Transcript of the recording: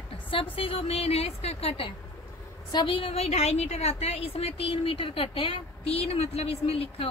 सबसे जो मेन है इसका कट है, सभी में वही 2.5 मीटर आता है, इसमें 3 मीटर कट है। 3 मतलब इसमें लिखा।